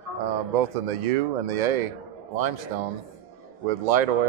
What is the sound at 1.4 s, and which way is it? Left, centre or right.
Speech, right.